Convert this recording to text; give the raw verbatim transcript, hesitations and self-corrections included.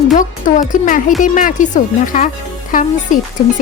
ยกตัวขึ้นมาให้ได้มากที่สุดนะคะทำ สิบถึง